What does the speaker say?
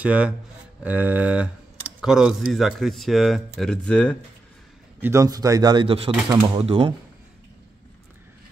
Korozji, zakrycie rdzy. Idąc tutaj dalej do przodu samochodu.